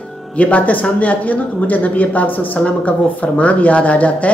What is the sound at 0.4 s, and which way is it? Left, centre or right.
Speech, left.